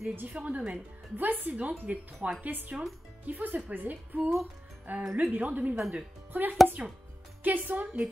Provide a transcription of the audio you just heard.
Les différents domaines. Voici donc les trois questions qu'il faut se poser pour le bilan 2022. Première question, quels sont les